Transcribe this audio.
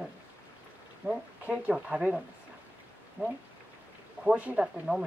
んです。ね、ケーキを食べるんですよ。ね、コーヒーだって飲む。